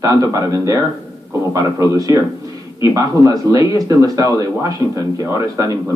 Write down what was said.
Tanto para vender como para producir. Y bajo las leyes del estado de Washington, que ahora están implementadas,